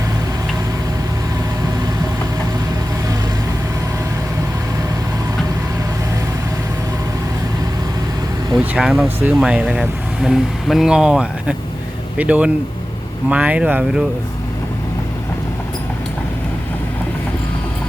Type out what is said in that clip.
โอ้ยช้างต้องซื้อใหม่แล้วครับ มันงออ่ะ ไปโดน ไม้หรือเปล่าไม่รู้